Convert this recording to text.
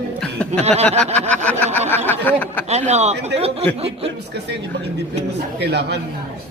Ano? Hindi, kung indie films kasi, yung ibang indie films, kailangan.